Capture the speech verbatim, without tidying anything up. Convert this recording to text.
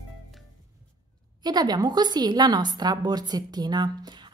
Ed abbiamo così la nostra borsettina.